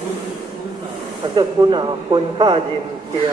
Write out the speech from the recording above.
啊，这君啊，君卡任。